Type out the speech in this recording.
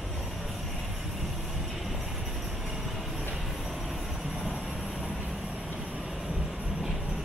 (no speech)